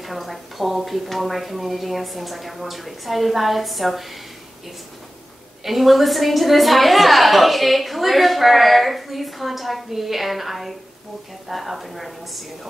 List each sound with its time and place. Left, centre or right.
0.0 s a woman's voice: centre
5.6 s a woman's voice: centre